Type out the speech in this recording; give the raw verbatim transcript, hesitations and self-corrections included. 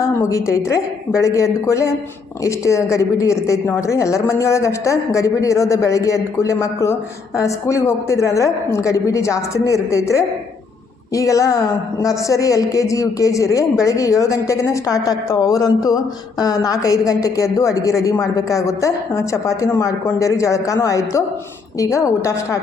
ಮುಗಿತೈತ್ರಿ. ಬೆಳಗ್ಗೆ ಎದ್ದ ಕೂಡಲೇ ಇಷ್ಟು ಗಡಿಬಿಡಿ ಇರ್ತೈತೆ ನೋಡ್ರಿ. ಎಲ್ಲರ ಮನೆಯೊಳಗೆ ಅಷ್ಟೇ ಗಡಿಬಿಡಿ ಇರೋದು. ಬೆಳಗ್ಗೆ ಎದ್ದ ಕೂಡಲೇ ಮಕ್ಕಳು ಸ್ಕೂಲಿಗೆ ಹೋಗ್ತಿದ್ರಂದ್ರೆ ಗಡಿಬಿಡಿ ಜಾಸ್ತಿನೇ ಇರ್ತೈತ್ರಿ. ಈಗೆಲ್ಲ nursery, L K G, U K G ರೀ, ಬೆಳಗ್ಗೆ ಏಳು ಗಂಟೆಗೆ ಸ್ಟಾರ್ಟ್ ಆಗ್ತಾವೆ. ಅವರಂತೂ ನಾಲ್ಕೈದು ಗಂಟೆಗೆ ಎದ್ದು ಅಡುಗೆ ರೆಡಿ ಮಾಡಬೇಕಾಗುತ್ತೆ. ಚಪಾತಿನೂ ಮಾಡ್ಕೊಂಡೆ ರೀ, ಜಳಕನೂ ಆಯಿತು. ಈಗ ಊಟ ಸ್ಟಾರ್ಟ್.